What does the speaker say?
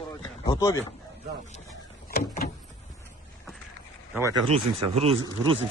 Готові? Да. Давайте грузимося, грузимося.